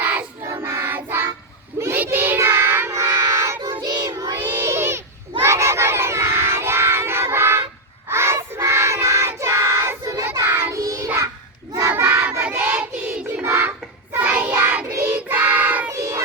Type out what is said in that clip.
राष्ट्र माझा. भीती आम्हा तुझी मुळी गडगडणाऱ्या नभा, अस्मानाच्या सुलतानीला जबाब देती जिभा. सह्याद्रीचा.